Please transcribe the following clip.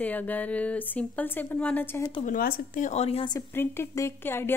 अगर सिंपल से बनवाना चाहें तो बनवा सकते हैं और यहाँ से प्रिंटेड देख के आइडिया।